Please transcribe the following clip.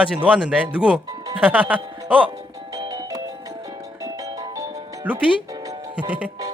지금 놓았는데 누구? 어? 루피?